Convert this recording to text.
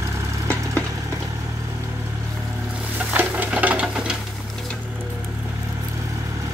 (no speech)